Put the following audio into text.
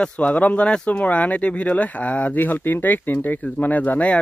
স্বাগতম জনাইছোঁ মোৰ আন এটি ভিডিঅ'লৈ। আজি হ'ল 3 তাৰিখ, 3 তাৰিখ মানে জানেই।